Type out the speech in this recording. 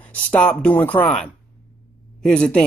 Stop doing crime. Here's the thing.